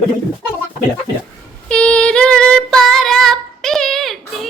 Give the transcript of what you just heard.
ഇരുൾ പരപ്പിടി.